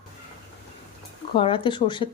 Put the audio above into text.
কড়াতে সর্ষের।